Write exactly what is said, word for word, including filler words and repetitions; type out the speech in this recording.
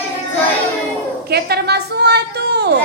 ખેતરમાં શું હતું?